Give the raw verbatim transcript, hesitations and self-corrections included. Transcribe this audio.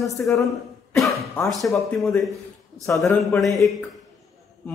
असते, कारण आर्ट्सच्या बाबतीमध्ये साधारणपणे एक.